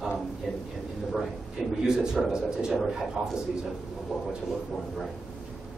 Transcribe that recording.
in the brain. And we use it sort of to generate hypotheses of what to look for in the brain.